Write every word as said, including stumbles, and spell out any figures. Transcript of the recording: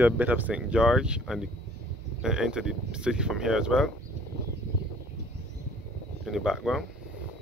A bit of Saint George and, the, and enter the city from here as well in the background.